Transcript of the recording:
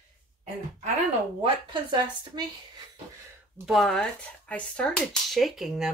And I don't know what possessed me, but I started shaking them.